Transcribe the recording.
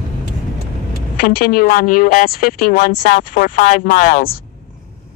Continue on US 51 south for 5 miles.